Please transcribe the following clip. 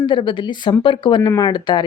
ಸಂದರ್ಭದಲ್ಲಿ ಸಂಪರ್ಕವನ್ನು ಮಾಡುತ್ತಾರೆ.